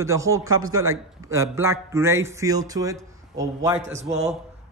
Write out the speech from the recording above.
The whole cup has got like a black gray feel to it, or white as well.